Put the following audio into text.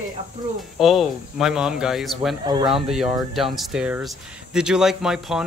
Approve. Oh, my mom, guys, went around the yard downstairs. Did you like my pond?